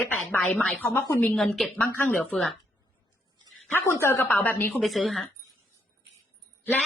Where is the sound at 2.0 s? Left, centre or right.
Left.